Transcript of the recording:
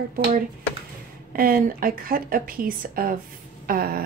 Board, and I cut a piece of